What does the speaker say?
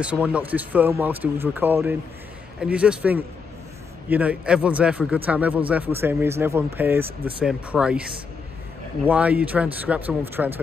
Someone knocked his phone whilst he was recording, and you just think, you know, everyone's there for a good time, everyone's there for the same reason, everyone pays the same price. Why are you trying to scrap someone for trying to